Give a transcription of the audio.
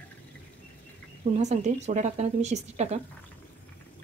पुन्हा सांगते, सोडा टाकताना तुम्ही शिस्तीत टाका.